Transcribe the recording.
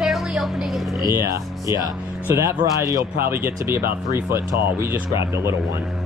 Barely opening its leaves. Yeah. So that variety will probably get to be about 3 foot tall. We just grabbed a little one.